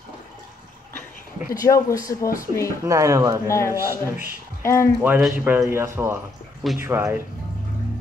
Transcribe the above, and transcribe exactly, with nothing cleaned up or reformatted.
The joke was supposed to be nine eleven. nine eleven. No sh- And why does your brother yes along? We tried.